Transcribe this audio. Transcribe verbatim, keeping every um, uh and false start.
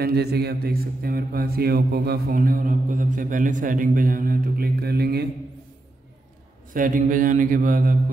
जैसे कि आप देख सकते हैं मेरे पास ये ओप्पो का फ़ोन है और आपको सबसे पहले सेटिंग पे जाना है, तो क्लिक कर लेंगे। सेटिंग पे जाने के बाद आपको।